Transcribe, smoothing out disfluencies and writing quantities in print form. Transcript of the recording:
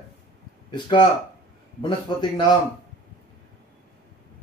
इसका वनस्पतिक नाम।